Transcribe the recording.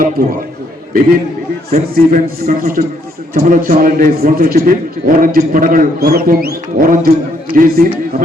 Bibin saint Stephen's construction ചമതച്ചാലിന്റെ സ്പോൺസർഷിപ്പിൽ ഓറഞ്ചും പടകൾ കറുപ്പും ഓറഞ്ചും ജേഴ്സി.